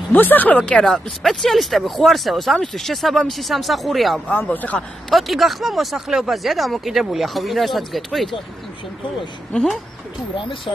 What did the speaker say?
მოსახლეობა კი არა, სპეციალისტები ხო არსებობს ამისთვის შესაბამისი სამსახური ამბობს. ეხლა ტოტი გახმა მოსახლეობაზეა დამოკიდებული, ახლა ვინ რასაც გეტყვით? იმ შემთხვევაში, თუ რამე.